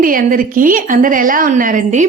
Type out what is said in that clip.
అందరికీ అందరు ఎలా ఉన్నారండి?